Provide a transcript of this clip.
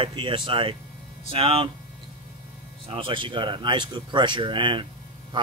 PSI sound. Sounds like she got a nice good pressure and power.